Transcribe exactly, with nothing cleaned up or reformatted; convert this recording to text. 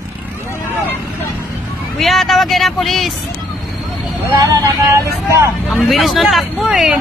Kuya, tawagin ang pulis. Wala na, nakaalis na. Ang bilis ng takbo eh.